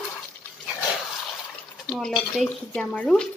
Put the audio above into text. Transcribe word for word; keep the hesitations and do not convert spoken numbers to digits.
মই অলপ দেৰি সিজাম আৰু।